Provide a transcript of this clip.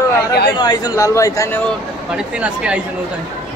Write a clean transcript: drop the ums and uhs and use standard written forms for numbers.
আরো একজন আইছইন লাল ভাই, তাইন ও বাড়ির থেকে আজকে আইছইন ও তাইন।